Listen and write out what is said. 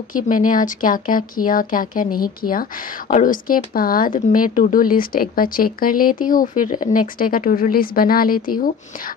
कि मैंने आज क्या क्या किया, क्या क्या नहीं किया। और उसके बाद मैं to do list एक बार चेक कर लेती हूँ, फिर नेक्स्ट डे का to do list बना लेती हूँ।